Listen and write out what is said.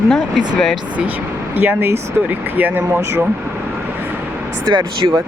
Одна із версій, я не історик, я не можу стверджувати.